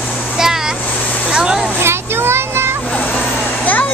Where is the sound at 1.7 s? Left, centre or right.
Right.